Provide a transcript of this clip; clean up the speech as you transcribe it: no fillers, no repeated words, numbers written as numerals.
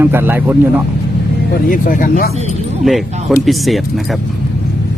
ำกันหลายคนอยู่เนาะ คนนี้ซอยกันเนาะ เลขคนพิเศษนะครับ